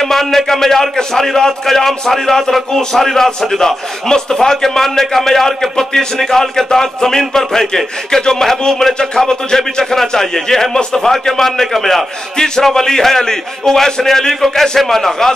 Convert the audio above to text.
मानने का मेयार के सारी रात कयाम, सारी रात रकू, सारी रात सजदा। मुस्तफ़ा के मानने का मेयार के बत्तीस निकाल के दांत जमीन पर फेंके कि जो महबूब ने चखा वो तुझे भी चखना चाहिए। ये है मुस्तफ़ा के मानने का मेयार। तीसरा वली है अली। उवैस ने अली को कैसे माना?